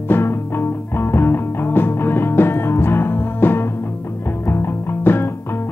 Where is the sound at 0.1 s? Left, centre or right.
Left.